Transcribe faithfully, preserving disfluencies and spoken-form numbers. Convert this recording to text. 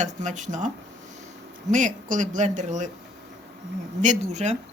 Смачна. Ми, коли блендерили, не дуже.